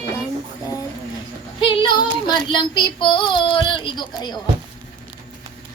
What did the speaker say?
Hello, madlang people. Igo kayo.